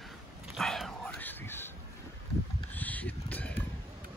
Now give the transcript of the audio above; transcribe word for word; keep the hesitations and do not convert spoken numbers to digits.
What is this? Shit.